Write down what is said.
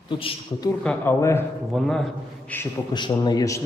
Тут штукатурка, але вона ще поки що не є.